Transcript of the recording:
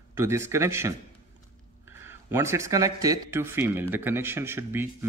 to this connection. Once it's connected to female, the connection should be